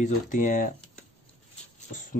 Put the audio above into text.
होती हैं। उसमें।